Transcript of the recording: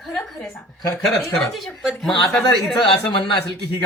खरं खरं सांग. खरंच खरंच. देवाची शपथ घेऊन मग आता जर सांग, हिचं असं म्हणणं असेल की ही.